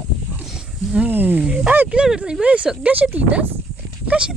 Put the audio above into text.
Ah, claro, eso. Galletitas. Galletitas.